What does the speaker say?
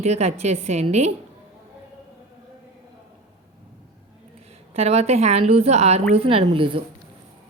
నీట్గా కట్ చేసేయండి. తర్వాత hand loose, arm loose, నడుము లూజు.